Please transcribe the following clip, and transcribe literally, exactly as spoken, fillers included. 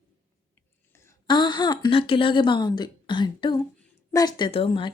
ఆహా, నాకు ఇలాగే బాగుంది అంటూ భర్తతో.